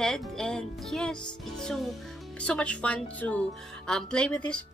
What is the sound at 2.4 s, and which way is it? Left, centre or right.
A woman's voice, centre.